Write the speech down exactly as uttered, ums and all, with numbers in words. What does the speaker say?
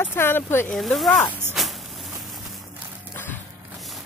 It's time to put in the rocks.